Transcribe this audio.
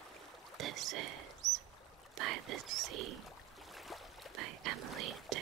This is By the Sea by Emily.